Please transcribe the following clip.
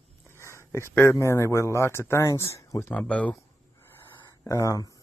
Experimented with lots of things with my bow.